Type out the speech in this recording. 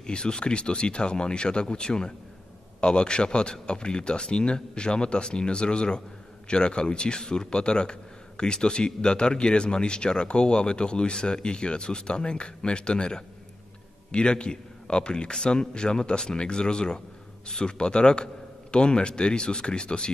Հիսուս Քրիստոսի թաղման հիշատակությունը։ Ավագ շաբաթ, ապրիլի 19, ժամը 19:00, Ճրագալույցի Սուրբ Պատարագ։ Քրիստոսի դատարկ գերեզմանից ճառագող ու ավետող լույսը եկեղեցուց տանենք մեր տները։ Կիրակի, ապրիլի 20, ժամը 11:00, Սուրբ Պատարագ, տոն մեր Տեր Հիսուս Քրիստոսի։